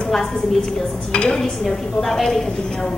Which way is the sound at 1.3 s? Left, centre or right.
Centre.